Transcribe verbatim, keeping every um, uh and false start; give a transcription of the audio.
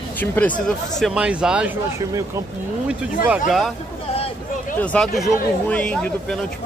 O time precisa ser mais ágil, achei o meio campo muito devagar. Apesar do jogo ruim e do pênalti.